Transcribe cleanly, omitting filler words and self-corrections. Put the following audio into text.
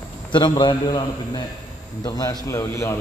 ഇത്തരം ബ്രാൻഡുകളാണ് പിന്നെ ഇന്റർനാഷണൽ ലെവലിൽ.